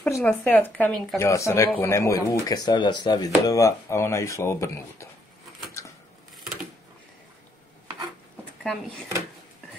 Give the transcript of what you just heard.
Pržila sve od kamin kako Ja sam rekao nemoj ruke stavljat, stavi drva, a ona je išla obrnuto. Od kamin.